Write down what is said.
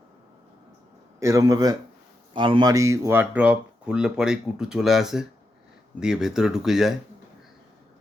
এরমভাবে আলমারি, ওয়ার্ড্রপ খুললে পরেই কুটু চলে আসে, দিয়ে ভেতরে ঢুকে যায়।